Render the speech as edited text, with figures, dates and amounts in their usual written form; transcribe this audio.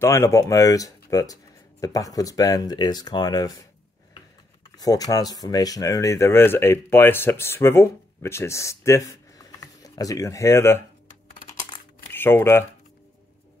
Dinobot mode, but the backwards bend is kind of for transformation only. There is a bicep swivel, which is stiff. As you can hear, the shoulder